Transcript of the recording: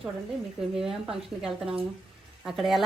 చూడండి, మీకు మేమేం ఫంక్షన్కి వెళ్తున్నాము, అక్కడ ఎలా.